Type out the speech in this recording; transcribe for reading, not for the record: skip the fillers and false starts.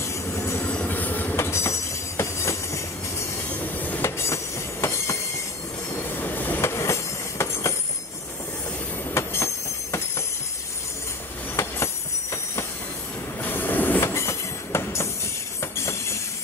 (no speech)